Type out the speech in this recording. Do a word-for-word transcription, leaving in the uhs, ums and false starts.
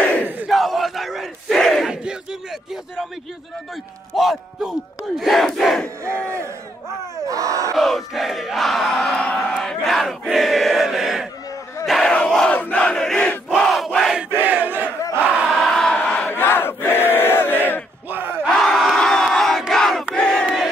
Cowboys ain't ready. Hey, kill shit, kill shit on me, kill shit on three. One, two, three. Kill shit. Coach K, I got a feeling they don't want none of this Parkway feeling. I got a feeling. I got a feeling.